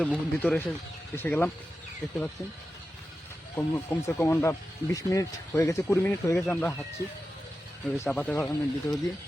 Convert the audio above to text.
বহুত ভিতরে এসে এসে গেলাম, দেখতে পাচ্ছেন। কমসে কম আমরা 20 মিনিট হয়ে গেছে, 20 মিনিট হয়ে গেছে আমরা হাঁটছি ওই চা পাতা বাগানের ভিতরে দিয়ে।